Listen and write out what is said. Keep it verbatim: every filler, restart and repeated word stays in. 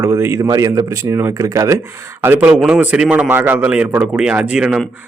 இது மாதிரி எந்த பிரச்சனையும் நமக்கு இருக்காது. அதே போல் உணவு செரிமானம் ஆகாததால் ஏற்படக்கூடிய அஜீரணம்.